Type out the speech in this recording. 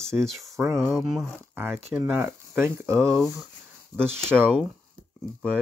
This is from, I cannot think of the show, but